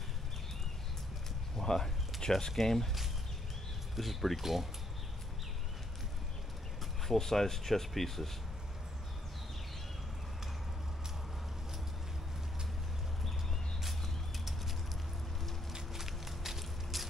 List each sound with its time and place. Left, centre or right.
1.6 s speech: centre
3.9 s speech: centre
7.1 s speech: centre
16.0 s a sound: centre